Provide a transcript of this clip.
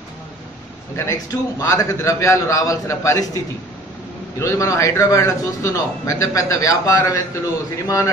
ఇంకా నెక్స్ట్ మాదక ద్రవ్యాలు రావాల్సిన పరిస్థితి. ఈరోజు మనం హైదరాబాద్లో చూస్తున్నాం, పెద్ద పెద్ద వ్యాపారవేత్తలు, సినిమా.